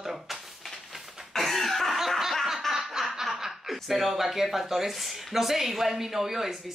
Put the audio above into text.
Otro. Pero aquí hay factores. No sé, igual mi novio es.